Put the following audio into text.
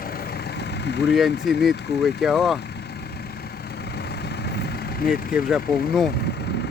Бур'янці нитку витяга. Нитки вже повно.